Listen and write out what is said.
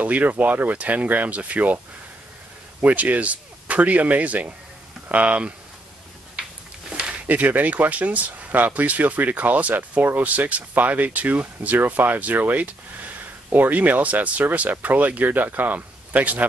A liter of water with 10 grams of fuel, which is pretty amazing. If you have any questions, please feel free to call us at 406-582-0508 or email us at service@prolitegear.com. Thanks and have